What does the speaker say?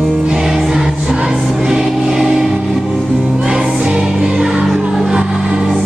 There's a choice we're making. We're saving our own lives.